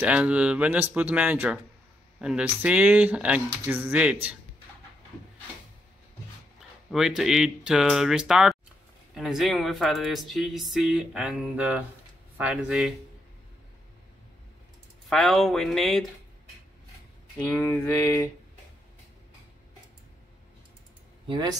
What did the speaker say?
And the Windows Boot Manager, and save and exit. Wait it restart, and then we find this PC and find the file we need in this.